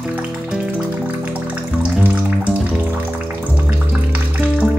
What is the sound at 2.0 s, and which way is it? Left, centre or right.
Music, right.